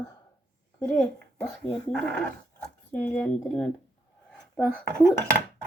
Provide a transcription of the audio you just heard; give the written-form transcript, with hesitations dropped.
Gri. Bak yerinde dur. Sinirlendirme. Bak bu.